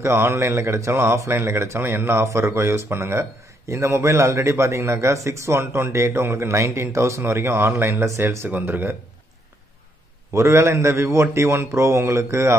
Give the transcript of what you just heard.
ஆன்லைனில் கிடைச்சாலும் ஆஃப்லைனில் கிடைச்சாலும் என்ன ஆஃபர் இருக்கோ யூஸ் பண்ணுங்கள். இந்த மொபைல் ஆல்ரெடி பார்த்தீங்கன்னாக்கா 6/128 உங்களுக்கு 19,000 வரைக்கும் ஆன்லைனில் சேல்ஸுக்கு வந்திருக்கு. ஒருவேளை இந்த விவோ T1 Pro உங்களுக்கு